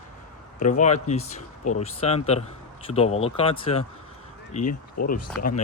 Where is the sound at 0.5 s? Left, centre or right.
Left.